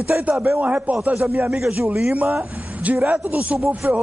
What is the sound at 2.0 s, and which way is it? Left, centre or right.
A man's voice, right.